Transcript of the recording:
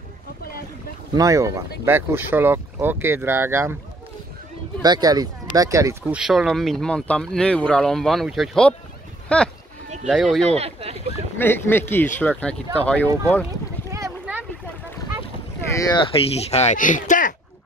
Na jó van, bekussolok, oké, drágám. Be kell itt kussolnom, mint mondtam, nőuralom van, úgyhogy hopp! De jó, jó. Még ki is löknek itt a hajóból. Jaj, jaj. Te!